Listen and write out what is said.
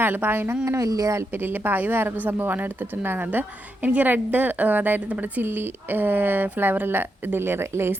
പായുവിന് അങ്ങനെ വലിയ താല്പര്യമില്ല. പായു വേറൊരു സംഭവമാണ് എടുത്തിട്ടുണ്ടായിരുന്നത്. എനിക്ക് റെഡ്, അതായത് നമ്മുടെ ചില്ലി ഫ്ലേവറുള്ള ഇതില്ലേ ലേസ്.